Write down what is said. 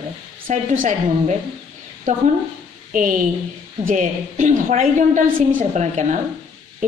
Side to side movement, তখন এই যে horizontal semi circular canal.